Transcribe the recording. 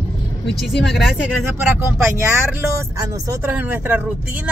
Muchísimas gracias, gracias por acompañarlos a nosotros en nuestra rutina.